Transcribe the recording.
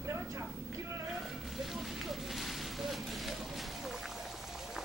Revancha, quiero la veo. Tenemos mucho.